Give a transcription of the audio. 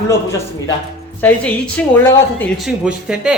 둘러보셨습니다. 자, 이제 2층 올라가서 1층 보실 텐데.